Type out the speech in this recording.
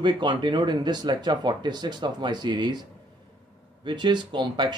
Be continued in this lecture 46th of my series, which is